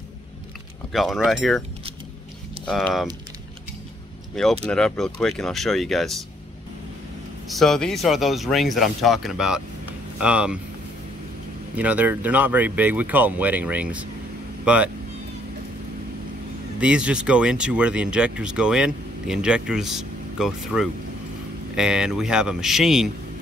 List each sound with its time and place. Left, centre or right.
0.9 s speech: centre
2.6 s speech: centre
4.6 s speech: centre
7.4 s speech: centre
11.7 s speech: centre
16.8 s speech: centre